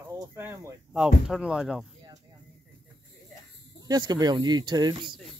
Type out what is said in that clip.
Whole family. Oh, turn the light off. Yeah, it's gonna be on YouTube.